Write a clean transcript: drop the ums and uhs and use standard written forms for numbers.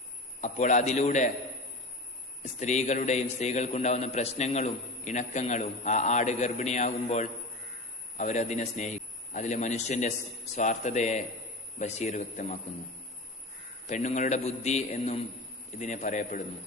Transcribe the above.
അപ്പോൾ അതിലൂടെ സ്ത്രീകളുടെയും സ്ത്രീകൾക്കുണ്ടാവുന്ന പ്രശ്നങ്ങളും ഇണക്കങ്ങളും, ആ ആട് ഗർഭിണിയാകുമ്പോൾ അവരതിനെ സ്നേഹിക്കും. അതിലെ മനുഷ്യന്റെ സ്വാർത്ഥതയെ ബഷീർ വ്യക്തമാക്കുന്നു. പെണ്ണുങ്ങളുടെ ബുദ്ധി എന്നും ഇതിനെ പറയപ്പെടുന്നു.